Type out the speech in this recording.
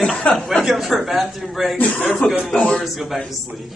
Wake up for a bathroom break, Nerf gun wars, go back to sleep.